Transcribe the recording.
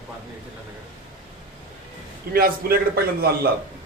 पारनेर, जिल्हानगर. तुम्ही आज पुण्याकडे पहिल्यांदा आलेला आहात.